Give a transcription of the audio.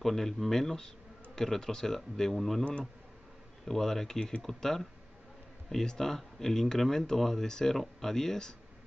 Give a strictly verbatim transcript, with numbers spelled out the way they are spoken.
Con el menos, que retroceda de uno en uno. Le voy a dar aquí ejecutar. Ahí está, el incremento va de cero a diez.